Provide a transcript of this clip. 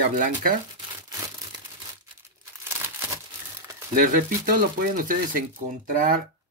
Blanca. Les repito, lo pueden ustedes encontrar.